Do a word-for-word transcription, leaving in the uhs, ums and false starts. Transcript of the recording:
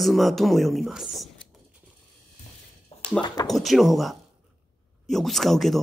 とも読みます。まあ、こっちの方がよく使うけど。